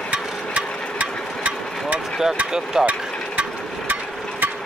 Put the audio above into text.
Вот как-то так.